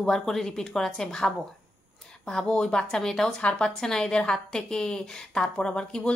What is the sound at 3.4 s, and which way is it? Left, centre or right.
Speech, left.